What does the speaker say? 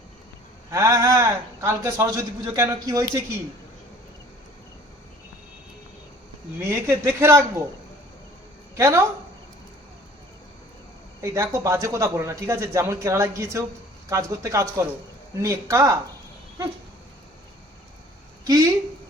হ্যাঁ হ্যাঁ, কালকে সরস্বতী পুজো। কেন, কি হয়েছে কি? মেয়েকে দেখে রাখবো কেন? এই দেখো, বাজে কথা বলো না, ঠিক আছে? যেমন কেরালা গিয়েছো কাজ করতে, কাজ করো। নেকা। কি?